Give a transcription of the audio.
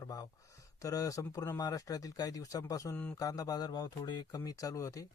भाव. तर संपूर्ण महाराष्ट्रातील काही दिवसांपासून कांदा बाजारभाव थोडे कमी चालू होते.